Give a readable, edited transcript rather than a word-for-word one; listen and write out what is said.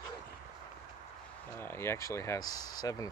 He actually has 7